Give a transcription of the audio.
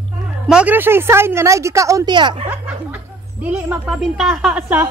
Mao gyud siya sign nga naay gikaon tiya. Dili magpabintaha sa.